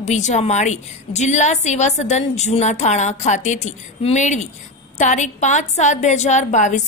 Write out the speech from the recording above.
બીજા માળી, જિલ્લા સેવા સદન, જૂના થાણા ખાતેથી મેળવી તારીખ 5/7/2022.